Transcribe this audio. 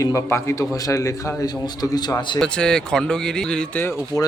কিংবা প্রাকৃত ভাষায় লেখা এই সমস্ত কিছু আছে। হচ্ছে খণ্ডগিরিতে উপরে।